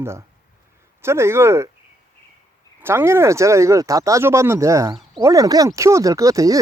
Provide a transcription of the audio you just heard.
저는 이걸 작년에는 제가 이걸 다 따줘 봤는데 원래는 그냥 키워도 될 것 같아요.